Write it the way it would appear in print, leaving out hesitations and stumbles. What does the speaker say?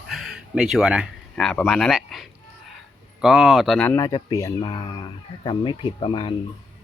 ไม่ชัวร์นะ ประมาณนั้นแหละ ก็ตอนนั้นน่าจะเปลี่ยนมา ถ้าจำไม่ผิดประมาณ